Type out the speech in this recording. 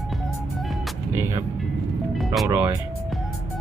นี่ครับ ร่องรอย